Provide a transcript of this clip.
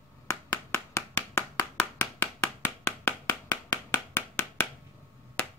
(no speech)